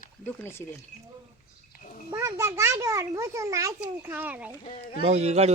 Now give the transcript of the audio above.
दुखण्याची दे. बाबदा गाडीवर बसून आईस्क्रीम खायला. भाऊजी गाडी.